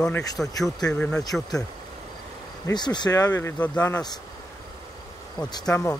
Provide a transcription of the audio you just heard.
Onih što ćute ili ne ćute. Nisu se javili do danas od tamo.